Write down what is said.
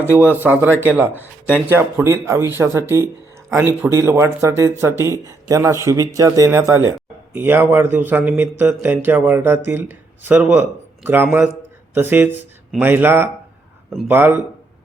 वाढदिवस साजरा केला. त्यांच्या पुढील आयुष्यासाठी आणि पुढील वाटचालीसाठी त्यांना शुभेच्छा देण्यात आल्या. या वाढदिवसानिमित्त त्यांच्या वार्डातील सर्व ग्रामस्थ तसेच महिला, बाल.